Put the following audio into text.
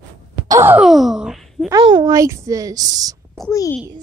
Oh, I don't like this. Please.